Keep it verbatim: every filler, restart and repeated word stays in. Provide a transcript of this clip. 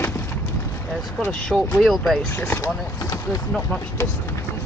Yeah, it's got a short wheelbase, this one. It's, there's not much distance, is